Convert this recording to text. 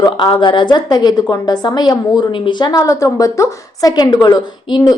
ಆಗ ರಜತ್ ತೆಗೆದುಕೊಂಡ ಸಮಯ 3 ನಿಮಿಷ 49 ಸೆಕೆಂಡುಗಳು. ಇನ್ನು.